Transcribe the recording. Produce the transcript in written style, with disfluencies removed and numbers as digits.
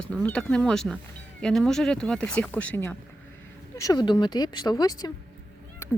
Ну так не можна. Я не можу рятувати всіх кошенят. Ну, що ви думаєте, я пішла в гості.